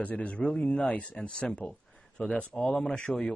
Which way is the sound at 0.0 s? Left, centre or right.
Left.